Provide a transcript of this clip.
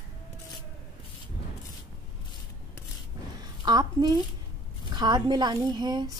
आपने खाद मिलानी है।